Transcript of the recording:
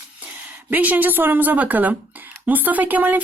Beşinci sorumuza bakalım. Mustafa Kemal'in